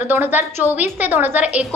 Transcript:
2024 ते 2029.